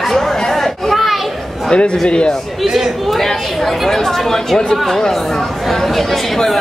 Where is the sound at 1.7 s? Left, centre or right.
Left.